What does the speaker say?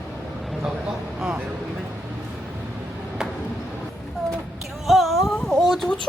어. 저.